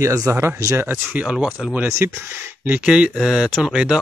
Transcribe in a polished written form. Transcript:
الزهرة جاءت في الوقت المناسب لكي تنقذ.